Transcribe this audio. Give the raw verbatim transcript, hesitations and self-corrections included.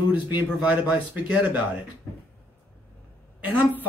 Food is being provided by Spaghettiboutit. And I'm